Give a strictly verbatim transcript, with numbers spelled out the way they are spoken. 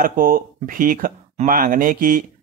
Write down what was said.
को भीख मांगने की।